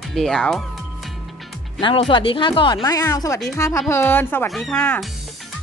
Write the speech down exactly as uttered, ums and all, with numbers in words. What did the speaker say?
เดี๋ยว นั่งลงสวัสดีค่ะก่อนไม่เอาสวัสดีค่ะพาเพลิน สวัสดีค่ะ